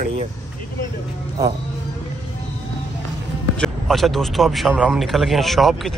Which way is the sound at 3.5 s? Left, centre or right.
Centre.